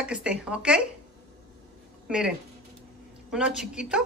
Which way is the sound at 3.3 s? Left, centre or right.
Centre.